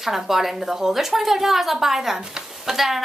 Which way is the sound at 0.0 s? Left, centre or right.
Centre.